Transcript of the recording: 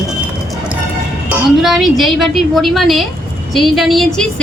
বন্ধুরা, আমি যেই বাটির পরিমাণে চিনিটা নিয়েছি।